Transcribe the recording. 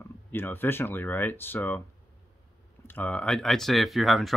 you know, efficiently, right? So I'd say if you're having trouble